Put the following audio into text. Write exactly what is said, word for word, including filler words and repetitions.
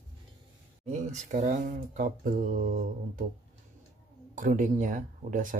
Ini sekarang kabel untuk groundingnya udah saya.